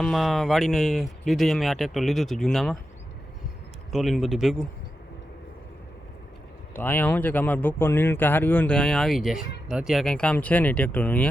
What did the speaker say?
આમાં વાડીને લીધે અમે આ ટ્રેક્ટર લીધું હતું જૂનામાં, ટ્રોલીને બધું ભેગું. તો અહીંયા શું છે કે અમારે ભૂકો નીણ કે સારી હોય ને તો અહીંયા આવી જાય. તો અત્યારે કંઈ કામ છે નહીં ટ્રેક્ટરનું અહીંયા.